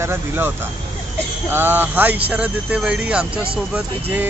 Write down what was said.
इशारा दिला होता. हा इशारा देतेवेळी आमच्यासोबत जे